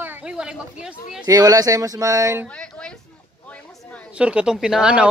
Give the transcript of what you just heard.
Uy, wala mo fierce fierce. Sige, wala sa imo smile. Sur katong pinaana.